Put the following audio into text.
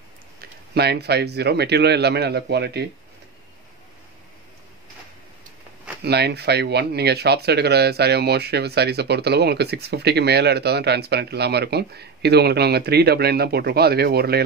950. Material எல்லாமே நல்ல quality. 951. நீங்கள் ஷாப்ஸ் எடுக்கிற சாரி மோஸ்ட் சாரீஸை பொறுத்தளவு உங்களுக்கு 650க்கு மேலே எடுத்தால் தான் டிரான்ஸ்பரண்ட் இல்லாமல் இருக்கும். இது உங்களுக்கு நாங்கள் 399 தான் போட்டிருக்கோம். அதுவே ஒரு லேயர்.